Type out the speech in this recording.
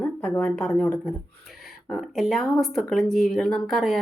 ഭഗവാൻ പറഞ്ഞു കൊടുക്കുന്നത്. എല്ലാ വസ്തുക്കളും ജീവികളും നമുക്കറിയാം.